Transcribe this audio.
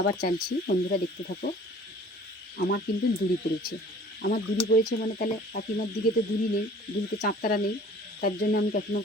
আবার চালছি বন্ধুরা, দেখতে থাকো। আমার কিন্তু দড়ি পড়েছে, আমার দড়ি পড়েছে মানে তাহলে কাকিমার দিকে তো দড়ি নেই, দড়িতে চাঁদতারা নেই, তার জন্য আমি কাকিমার।